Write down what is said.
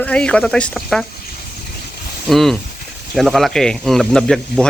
Ay, kuha tayo stock ta. Gano kalaki? Nabnabyag buhay.